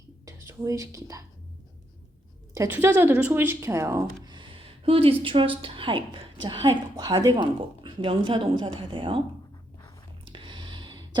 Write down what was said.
소외시키다. 자, 투자자들을 소외시켜요. Who distrust hype. 자, hype 과대 광고. 명사, 동사 다 돼요. 자,